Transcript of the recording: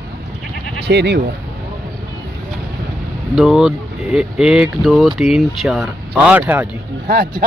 6 नहीं हुआ। 2 1 2 3 4 8 है हाजी।